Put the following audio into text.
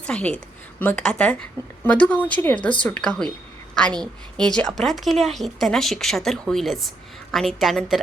राहिलेत. मग आता मधुभाऊंची निर्दोष सुटका होईल आणि हे जे अपराध केले आहेत त्यांना शिक्षा तर होईलच. आणि त्यानंतर.